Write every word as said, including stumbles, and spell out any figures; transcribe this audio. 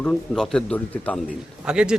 করুন, রথের দড়িতে টান দিন। আগে যে।